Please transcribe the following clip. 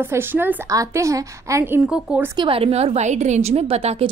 Professionals आते हैं and इनको कोर्स के बारे में और वाइड रेंज में बता के।